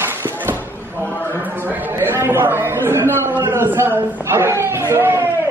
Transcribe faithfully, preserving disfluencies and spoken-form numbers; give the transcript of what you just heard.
I know, this is not one of those times.